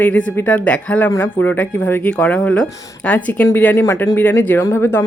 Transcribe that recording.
এই রেসিপিটা দেখালাম না পুরোটা কীভাবে কী করা হলো। আর চিকেন বিরিয়ানি, মাটন বিরিয়ানি যেরমভাবে দমে।